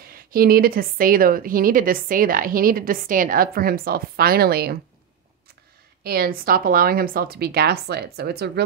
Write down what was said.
He needed to say though, he needed to say that. He needed to stand up for himself finally and stop allowing himself to be gaslit. So it's a